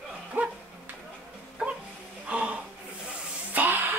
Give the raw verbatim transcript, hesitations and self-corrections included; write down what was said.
Come on. Come on. Fuck!